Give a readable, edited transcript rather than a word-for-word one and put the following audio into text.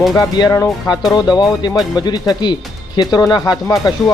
મોંઘા બિયારણો, ખાતરો, દવાઓ તેમજ મજૂરી થકી ખેતરોના હાથમાં કશું.